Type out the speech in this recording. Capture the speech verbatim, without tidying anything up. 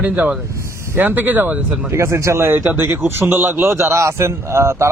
যাওয়া যায়, এখান থেকে যাওয়া যায় সেন্ট মার্টিন। ঠিক আছে, ইনশাল্লাহ। এটা দেখে খুব সুন্দর লাগলো। যারা আছেন আহ, তারা।